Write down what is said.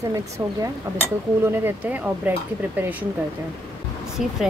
से मिक्स हो गया। अब इसको कूल होने देते हैं और ब्रेड की प्रिपरेशन करते हैं। सी।